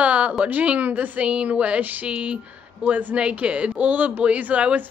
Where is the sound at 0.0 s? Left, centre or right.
Right.